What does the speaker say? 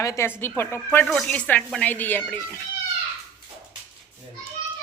આવે ત્યાં સુધી ફટોફટ રોટલી શાક બનાવી દઈએ આપણે.